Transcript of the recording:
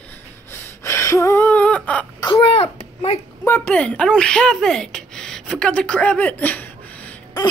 Crap! My weapon! I don't have it! Forgot to grab it.